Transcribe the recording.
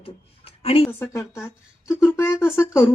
आणि तसं करतात, तर कृपया तसं करू.